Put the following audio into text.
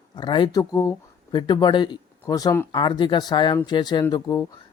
రైతుకు పెట్టుబడి కోసం ఆర్థిక సాయం చేసేందుకు.